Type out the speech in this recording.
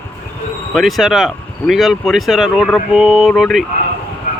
ಪರಿಸರ, ಕುಣಿಗಲ್ ಪರಿಸರ ನೋಡ್ರಪ್ಪೋ ನೋಡ್ರಿ.